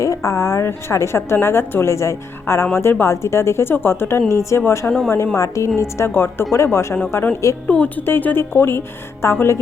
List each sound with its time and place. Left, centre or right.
0.0 s a woman's voice: left
7.7 s a woman's voice: centre